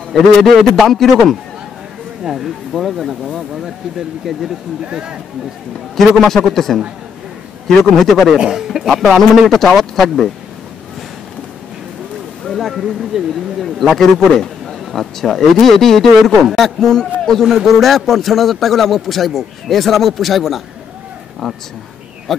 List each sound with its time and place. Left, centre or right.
0.1 s a man's voice: centre
2.2 s a man's voice: centre
4.8 s speech: right
5.9 s a man's voice: centre
8.4 s a man's voice: centre
9.0 s a man's voice: centre
12.4 s speech: centre
13.7 s a man's voice: centre
17.4 s a man's voice: centre
22.3 s a man's voice: centre